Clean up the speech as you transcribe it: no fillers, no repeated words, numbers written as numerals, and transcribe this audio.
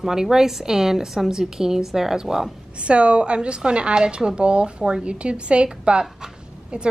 Basmati rice and some zucchinis there as well. So I'm just going to add it to a bowl for YouTube's sake, but it's a